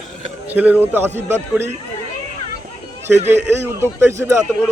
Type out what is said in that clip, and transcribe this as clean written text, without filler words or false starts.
ছেলের মতো আশীর্বাদ করি, সে যে এই উদ্যোক্তা হিসেবে এত বড়।